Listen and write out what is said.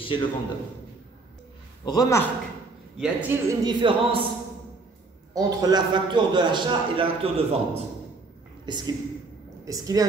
Chez le vendeur. Remarque, y a-t-il une différence entre la facture de l'achat et la facture de vente? Est-ce qu'il y a